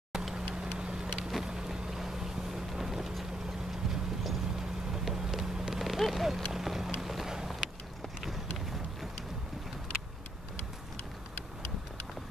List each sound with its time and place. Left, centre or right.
0.1 s vehicle: centre
1.3 s boat: centre
3.9 s vehicle: centre
7.0 s run: centre
7.2 s vehicle: centre
8.2 s run: centre